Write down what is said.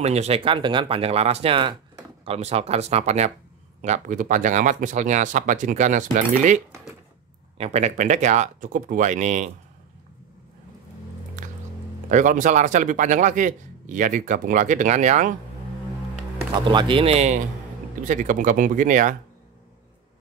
Menyesuaikan dengan panjang larasnya. Kalau misalkan senapannya nggak begitu panjang amat, misalnya submachine gun yang 9 mili, yang pendek-pendek ya cukup dua ini. Tapi kalau misalnya larasnya lebih panjang lagi, ya digabung lagi dengan yang satu lagi ini. Ini bisa digabung-gabung begini ya.